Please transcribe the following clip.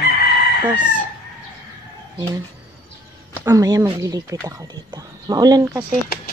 Tapos, ayan. Mamaya magliligpit ako dito. Maulan kasi.